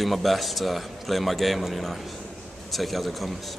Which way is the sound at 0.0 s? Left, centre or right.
Centre.